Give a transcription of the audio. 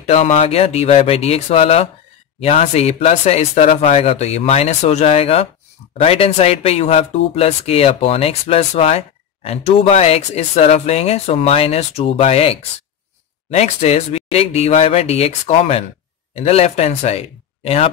Term आ गया dy by dx वाला, यहाँ से ये प्लस है, इस तरफ आएगा तो ये माइनस हो जाएगा। Right hand side पे you have 2 plus k upon x plus y and 2 by x इस तरफ लेंगे, so minus 2 by x. Next is we take dy by dx common in the left hand side. यहाँ।